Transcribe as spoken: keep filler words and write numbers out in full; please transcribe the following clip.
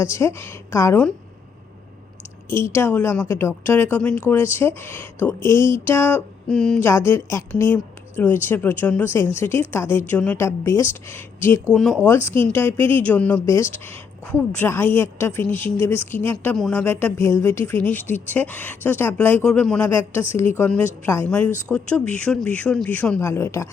আছে, কারণ এইটা হলো আমাকে ডক্টর রেকমেন্ড করেছে। তো এইটা যাদের অ্যাকনে রয়েছে প্রচণ্ড সেন্সিটিভ, তাদের জন্য এটা বেস্ট, যে কোনো অল স্কিন টাইপেরই জন্য বেস্ট। খুব ড্রাই একটা ফিনিশিং দেবে স্কিনে, একটা মনে হবে একটা ভেলভেটি ফিনিশ দিচ্ছে। জাস্ট অ্যাপ্লাই করবে, মনে হবে একটা silicon based primer use করছো। ভীষণ ভীষণ ভীষণ ভালো এটা।